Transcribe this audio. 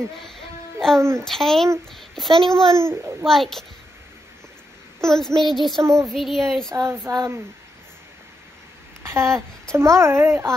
Tame. If anyone, like, wants me to do some more videos of her tomorrow,